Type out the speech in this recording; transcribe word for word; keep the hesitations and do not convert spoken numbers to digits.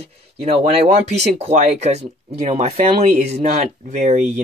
You know, when I want peace and quiet, 'cause, you know, my family is not very, you